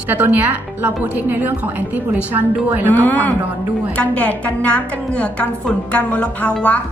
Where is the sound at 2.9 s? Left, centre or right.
Left.